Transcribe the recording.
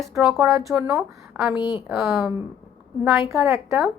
draw করার জন্য আমি নাইকার একটা